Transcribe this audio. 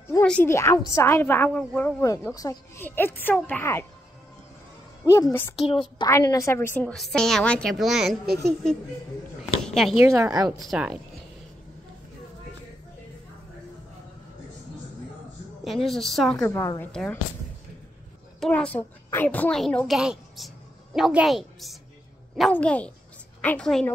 You want to see the outside of our world, what it looks like? It's so bad. We have mosquitoes biting us every single second. I want your blood. Yeah, here's our outside. And there's a soccer ball right there. But also, I ain't playing no games. No games. No games. I ain't playing no